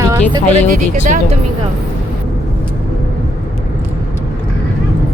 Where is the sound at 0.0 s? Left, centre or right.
Centre.